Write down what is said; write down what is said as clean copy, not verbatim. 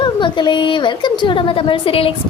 மக்களே, welcome to நம்ம Tamil serial.